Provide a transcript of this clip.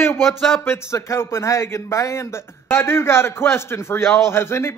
What's up? It's the Copenhagen Bandit. I do got a question for y'all. Has anybody